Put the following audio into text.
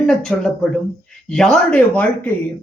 என்ன சொல்லப்படும்? யாருடைய வாழ்க்கை?